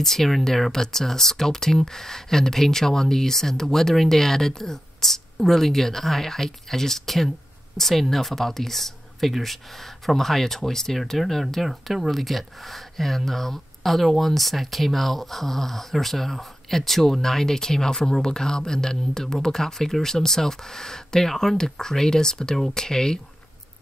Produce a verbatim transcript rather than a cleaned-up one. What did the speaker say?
Here and there, but uh, sculpting and the paint job on these and the weathering they added, it's really good. I, I, I just can't say enough about these figures from Hiya Toys. They're they're they're they're, they're really good. And um, other ones that came out, uh, there's a Ed two oh nine that came out from RoboCop, and then the RoboCop figures themselves, they aren't the greatest, but they're okay.